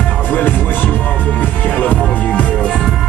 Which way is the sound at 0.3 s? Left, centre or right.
Left.